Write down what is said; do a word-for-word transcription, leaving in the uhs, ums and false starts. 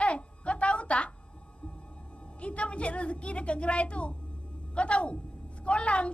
Eh, kau tahu tak? Kita mencari rezeki dekat gerai tu. Kau tahu? Sekolah.